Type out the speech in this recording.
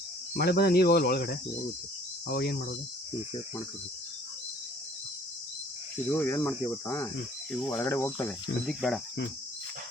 ಮಳೆ ಬಂದರೆ ನೀರು ಹೋಗಲ್ಲ ಒಳಗಡೆ? ಹೋಗುತ್ತೆ. ಅವಾಗ ಏನು ಮಾಡೋದು? ನೀವು ಸೇಫ್ ಮಾಡ್ಕೋಬೇಕು. ಇದು ಏನು ಮಾಡ್ತೀವಿ ಗೊತ್ತಾ? ಇವು ಒಳಗಡೆ ಹೋಗ್ತವೆ, ಸದ್ಯಕ್ಕೆ ಬೇಡ.